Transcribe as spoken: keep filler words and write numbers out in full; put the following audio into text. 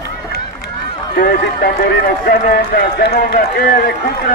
Tosi Tamborino Zanon, Zanon che recupera.